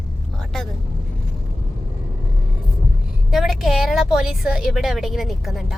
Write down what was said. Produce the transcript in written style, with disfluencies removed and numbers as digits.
ഓട്ടത്. നമ്മുടെ കേരള പോലീസ് ഇവിടെ എവിടെയെങ്കിലും നിൽക്കുന്നുണ്ടോ?